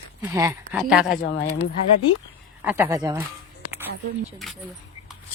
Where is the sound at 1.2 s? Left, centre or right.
Left.